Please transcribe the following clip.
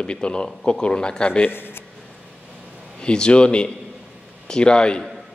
人々の心の中で非常に嫌い。